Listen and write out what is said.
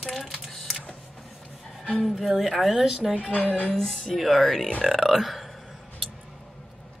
Billie Eilish necklace, you already know.